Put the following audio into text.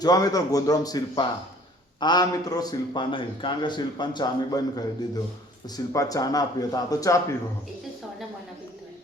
જો મિત્રો, ગોદરમ શિલ્પા. આ મિત્રો શિલ્પા નહીં, કારણ કે શિલ્પાને ચા મેં બંધ કરી દીધો, તો શિલ્પા ચા ના પીએ તો આ તો ચા પીવો. એ તો સોના મોના પીતો.